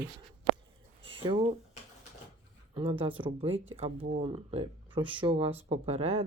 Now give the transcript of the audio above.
Що треба зробити, або про що вас попередили.